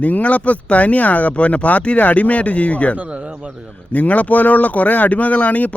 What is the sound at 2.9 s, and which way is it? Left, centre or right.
Speech, right.